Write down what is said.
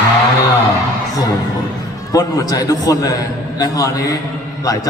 โอ้โห ปล้นหัวใจทุกคนเลยในฮอนี้หลายใจ